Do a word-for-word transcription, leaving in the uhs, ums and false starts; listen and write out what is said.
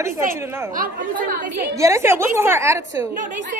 I just want you to know. I'm, I'm gonna tell you what they said. Yeah, they said, what's with her attitude? No, they said.